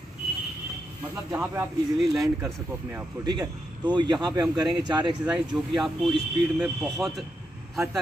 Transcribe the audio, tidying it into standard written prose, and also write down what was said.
मतलब जहाँ पे आप इजीली लैंड कर सको अपने आप को, ठीक है। तो यहाँ पे हम करेंगे 4 एक्सरसाइज जो कि आपको स्पीड में बहुत हद तक।